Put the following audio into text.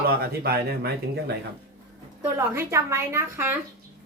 หลอกอธิบายเนี่ยหมายถึงจังไหนครับ ตัวหลอกให้จำไว้นะคะ